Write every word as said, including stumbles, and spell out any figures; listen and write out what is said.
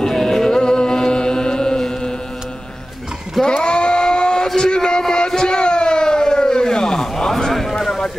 Ngatinamatei.